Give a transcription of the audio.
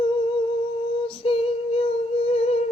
생명을.